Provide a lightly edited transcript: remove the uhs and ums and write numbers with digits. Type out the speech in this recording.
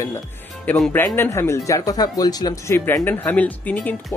না। এবং Brandon Hamill, যার কথা বলছিলাম, তো সেই ব্র্যান্ডন হ্যামিল তিনি কিন্তু